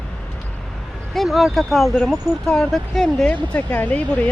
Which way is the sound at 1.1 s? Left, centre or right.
Centre.